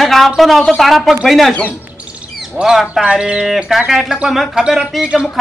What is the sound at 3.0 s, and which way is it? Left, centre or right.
Speech, centre.